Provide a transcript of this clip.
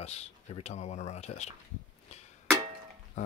Every time I want to run a test.